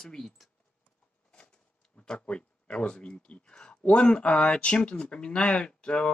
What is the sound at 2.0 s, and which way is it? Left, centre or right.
Speech, left.